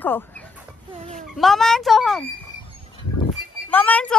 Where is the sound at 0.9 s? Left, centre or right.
Right.